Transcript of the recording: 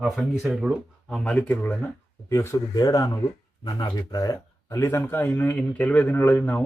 ಆ ಫಂಗಿಸೈಡ್ಗಳು, ಆ ಮಾಲಿಕ್ಯೂಲ್ಗಳನ್ನು ಉಪಯೋಗಿಸೋದು ಬೇಡ ಅನ್ನೋದು ನನ್ನ ಅಭಿಪ್ರಾಯ. ಅಲ್ಲಿ ತನಕ ಇನ್ನು ಕೆಲವೇ ದಿನಗಳಲ್ಲಿ ನಾವು.